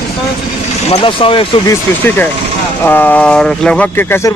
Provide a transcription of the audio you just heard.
मतलब 100-120 पीस, ठीक है। और लगभग के कैसे?